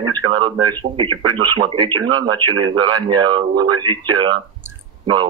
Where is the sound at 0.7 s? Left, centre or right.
Centre.